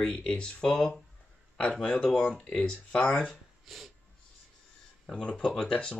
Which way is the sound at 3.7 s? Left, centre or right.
Centre.